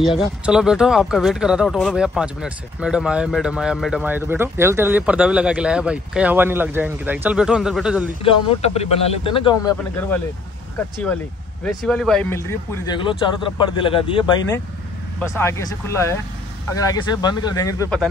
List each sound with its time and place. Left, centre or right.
0.0 s speech: centre
8.2 s a man's voice: centre
11.6 s a man's voice: centre